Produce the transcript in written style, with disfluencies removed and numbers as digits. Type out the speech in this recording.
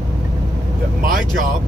That my job